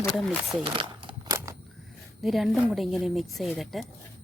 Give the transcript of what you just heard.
കൂടെ മിക്സ് ചെയ്തു. ഇത് രണ്ടും കൂടെ ഇങ്ങനെ മിക്സ് ചെയ്തിട്ട്.